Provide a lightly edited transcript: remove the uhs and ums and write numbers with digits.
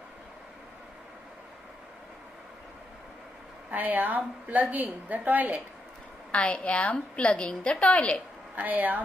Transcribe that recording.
I am plugging the toilet. I am plugging the toilet. I am.